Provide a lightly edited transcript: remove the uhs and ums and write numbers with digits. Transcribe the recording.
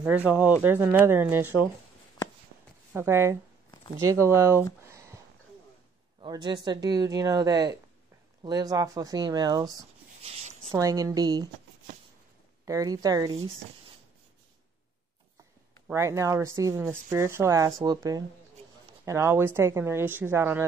There's another initial. Okay? Gigolo. Or just a dude, you know, that lives off of females. Slanging D. Dirty 30s. Right now receiving a spiritual ass whooping. And always taking their issues out on